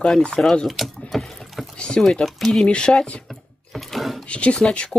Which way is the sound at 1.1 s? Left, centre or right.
Centre.